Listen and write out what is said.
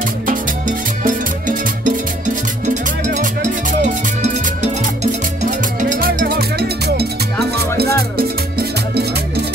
Que baile Joselito. Que baile Joselito. Vamos a bailar.